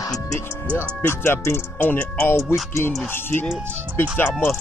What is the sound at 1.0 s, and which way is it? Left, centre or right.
Speech, left.